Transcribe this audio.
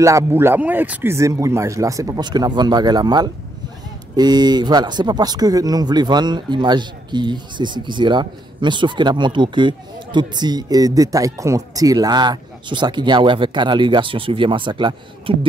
Labou la. Mwen ekskize m pou imaj la, se pa paske n ap vann bagay la mal. E vwala, se pa paske nou vle vann imaj ki sesi ki sela, men sof ke n ap montre w ke tout ti detay konte la, sou sa ki gen a wè avèk kanal irigasyon sou rivyè Masak la, tout.